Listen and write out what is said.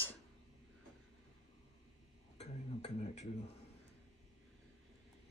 Okay, I'm connect to.